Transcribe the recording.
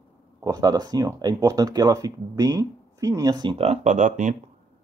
Cortada assim, ó. É importante que ela fique bem fininha assim, tá? Para dar tempo.